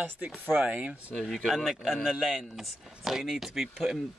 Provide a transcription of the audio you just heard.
Plastic frame. So you go and the lens. So you need to be putting.